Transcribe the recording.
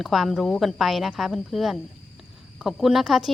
ความรู้กันไปนะคะเพื่อนๆ ขอบคุณนะคะที่